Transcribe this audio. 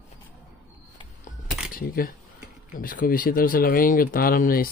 ठीक है, अब इसको भी इसी तरह से लगाएंगे। तार हमने इस